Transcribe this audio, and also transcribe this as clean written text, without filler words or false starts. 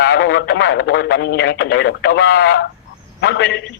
เพราะว่าอาตมาก็บ่ค่อยฝันหยังปานใดดอก แต่ว่ามันเป็น